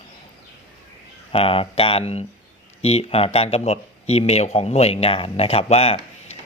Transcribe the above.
การกำหนดอีเมลของหน่วยงานนะครับว่า